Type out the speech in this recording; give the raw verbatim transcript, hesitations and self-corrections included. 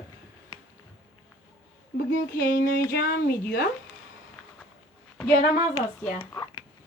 Bugünkü yayınlayacağım video Yaramaz Asya.